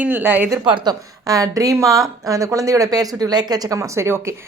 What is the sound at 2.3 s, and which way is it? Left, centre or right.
Speech, right.